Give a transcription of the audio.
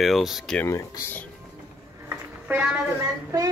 Sales gimmicks. Brianna, the men's, please.